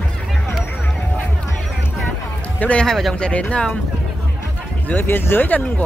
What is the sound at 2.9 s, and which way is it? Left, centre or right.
Speech, centre.